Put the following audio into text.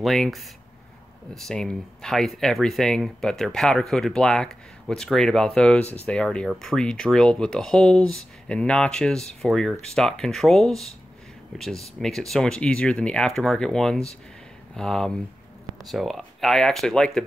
Length, same height, everything, but they're powder coated black. What's great about those is they already are pre-drilled with the holes and notches for your stock controls, which makes it so much easier than the aftermarket ones. So I actually like the